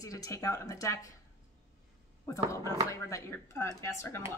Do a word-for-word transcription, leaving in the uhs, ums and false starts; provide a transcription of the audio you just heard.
To take out on the deck with a little bit of flavor that your uh, guests are gonna love.